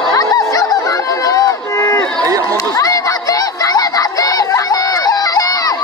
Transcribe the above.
Attention devant. Et il remonte dessus. Allez Mathis, allez Mathis, allez, allez, allez.